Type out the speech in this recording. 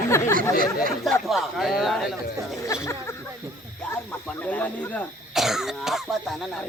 எப்படிப்பா? யாரும்மா பண்ண? எல்லாம் நீதான். அப்பா தானே. நான்.